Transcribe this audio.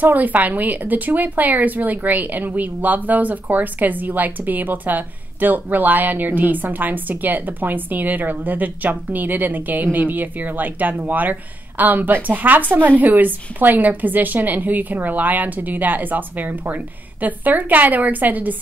Totally fine. The two-way player is really great, and we love those, of course, because you like to be able to rely on your D sometimes to get the points needed or the jump needed in the game, maybe if you're like dead in the water. But to have someone who is playing their position and who you can rely on to do that is also very important. The third guy that we're excited to